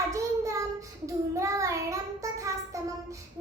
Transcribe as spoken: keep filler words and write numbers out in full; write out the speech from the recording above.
राजेन्द्रं धूम्रवर्णं तथास्तमं.